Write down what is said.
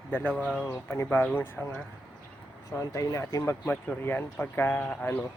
Dalawang panibagong sanga. So antayin natin mag-mature yan pagka ano.